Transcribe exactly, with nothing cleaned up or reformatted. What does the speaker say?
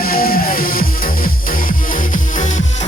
(no speech)